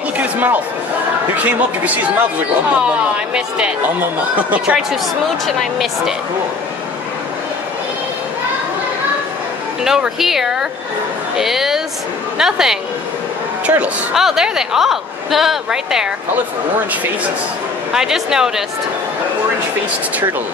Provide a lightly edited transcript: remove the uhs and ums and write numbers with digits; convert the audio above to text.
Look at his mouth. He came up, you can see his mouth. Was like, oh, I missed it. Oh, mama. He tried to smooch and I missed it. And over here is nothing. Turtles. Oh, there they are. Right there. Colorful orange faces. I just noticed. Orange-faced turtle.